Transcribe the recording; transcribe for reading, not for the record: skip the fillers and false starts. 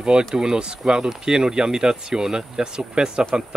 Volto uno sguardo pieno di ammirazione verso questa fantastica.